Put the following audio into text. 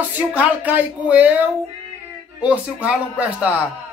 Se o cavalo cair com eu, ou se o cavalo não prestar.